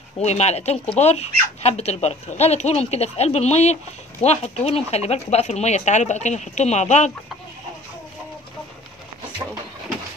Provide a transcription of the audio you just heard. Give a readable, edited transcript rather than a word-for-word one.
ومعلقتين كبار حبه البركة. غلطه لهم كده في قلب المية وهحطه لهم. خلي بالكم بقى في المية، تعالوا بقى كده نحطهم مع بعض.